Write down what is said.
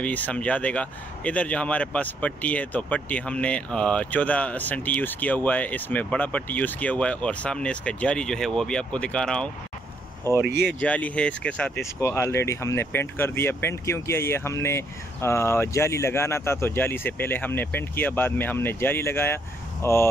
भी समझा देगा। इधर जो हमारे पास पट्टी है तो पट्टी हमने 14 सेंटी यूज़ किया हुआ है, इसमें बड़ा पट्टी यूज़ किया हुआ है। और सामने इसका जाली जो है वो भी आपको दिखा रहा हूँ। और ये जाली है, इसके साथ इसको ऑलरेडी हमने पेंट कर दिया। पेंट क्यों किया, ये हमने जाली लगाना था तो जाली से पहले हमने पेंट किया, बाद में हमने जाली लगाया। और।